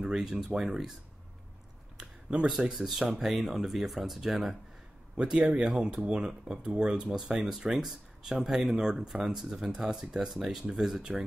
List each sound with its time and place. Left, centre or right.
0.0 s speech: centre
2.6 s speech: centre
5.1 s speech: centre